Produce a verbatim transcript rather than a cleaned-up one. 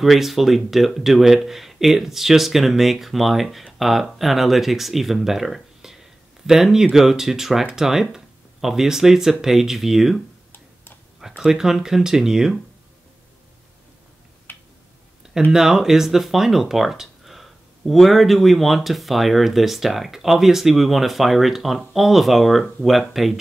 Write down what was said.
Gracefully do, do it. It's just gonna make my uh, analytics even better. Then you go to track type. Obviously, it's a page view. I click on continue. And now is the final part. Where do we want to fire this tag? Obviously, we want to fire it on all of our web pages.